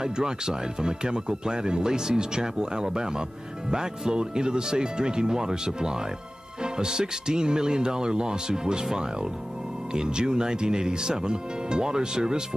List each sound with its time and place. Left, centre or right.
0.0 s speech: right
9.9 s speech: right